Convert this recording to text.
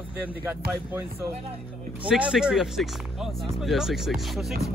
Of them, they got 5 points. So 6-6, they have 6. Oh, 6 points. Yeah, 6-6. So 6.